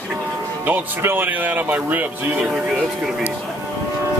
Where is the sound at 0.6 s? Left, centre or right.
Right.